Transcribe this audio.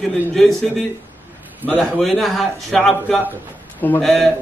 Linjaysidi madaxweynaha shacabka.